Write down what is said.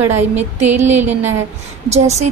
कढ़ाई में तेल ले लेना है। जैसे।